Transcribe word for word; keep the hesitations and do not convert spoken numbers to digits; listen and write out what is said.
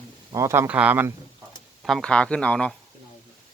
อ๋อทำขามัน ทำขาขึ้นเอาเนาะ ขึ้นเอา